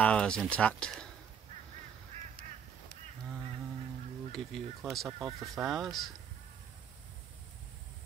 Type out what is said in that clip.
Flowers intact. We'll give you a close-up of the flowers.